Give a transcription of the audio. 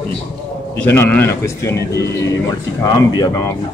Dice no, non è una questione di molti cambi, abbiamo avuto